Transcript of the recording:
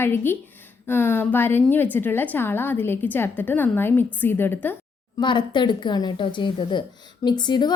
കഴുകി വരഞ്ഞ് വെച്ചിട്ടുള്ള ചാള അതിലേക്ക് ചേർത്തിട്ട് നന്നായി മിക്സ് ചെയ്തെടുത്ത് വറുത്തെടുക്കുകയാണ് കേട്ടോ ചെയ്തത്. മിക്സ് ചെയ്ത്.